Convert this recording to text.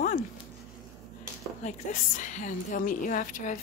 On like this, and they'll meet you after I've